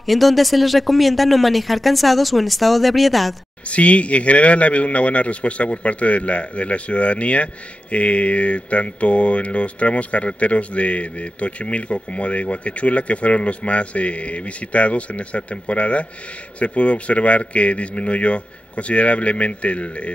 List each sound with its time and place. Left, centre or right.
0.0 s speech: centre
3.6 s speech: left